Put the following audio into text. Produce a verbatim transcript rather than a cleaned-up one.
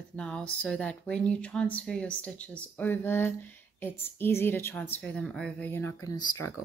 Now, so that when you transfer your stitches over, it's easy to transfer them over. You're not gonna struggle.